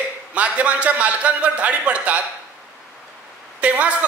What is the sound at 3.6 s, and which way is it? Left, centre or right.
Speech, right.